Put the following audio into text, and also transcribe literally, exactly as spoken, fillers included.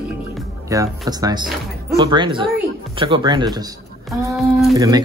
You need. Yeah, that's nice. What brand is Sorry. it? Check what brand it is. Um, You can make